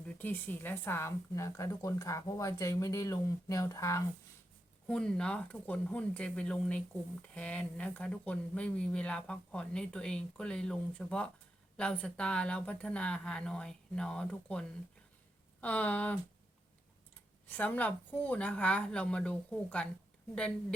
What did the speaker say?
อยู่ที่ 4 และ 3 นะคะทุกคนค่ะเพราะว่าใจไม่ได้ลงแนวทาง หุ้นเนาะทุกคนหุ้นใจไปลงในกลุ่มแทนนะคะ ทุกคนไม่มีเวลาพักผ่อนในตัวเองก็เลยลงเฉพาะเราสตาร์เราพัฒนาหาหน่อยเนาะทุกคน สำหรับคู่นะคะ เรามาดูคู่กัน